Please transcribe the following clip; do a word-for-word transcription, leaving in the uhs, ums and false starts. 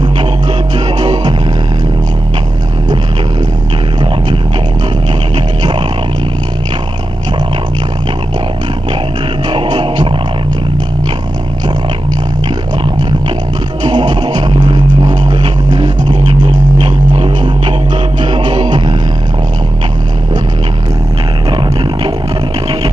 From that middle.